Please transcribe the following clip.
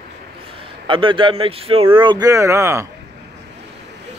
I bet that makes you feel real good, huh?